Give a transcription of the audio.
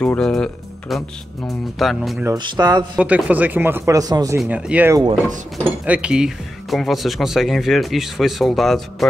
Pronto, não está no melhor estado. Vou ter que fazer aqui uma reparaçãozinha. E é onde? Aqui, como vocês conseguem ver, isto foi soldado.